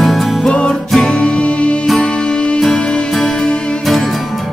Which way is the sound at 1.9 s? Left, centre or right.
Centre.